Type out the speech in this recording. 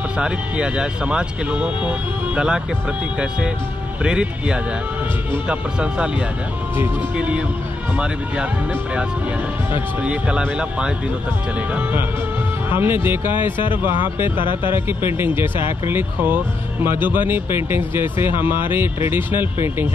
प्रसारित किया जाए, समाज के लोगों को कला के प्रति कैसे प्रेरित किया जाए, उनका प्रशंसा लिया जाए, उसके लिए हमारे विद्यार्थियों ने प्रयास किया है। तो ये कला मेला 5 दिनों तक चलेगा। हाँ। हमने देखा है सर वहाँ पे तरह तरह की पेंटिंग, जैसे एक्रिलिक हो, मधुबनी पेंटिंग्स जैसे हमारी ट्रेडिशनल पेंटिंग।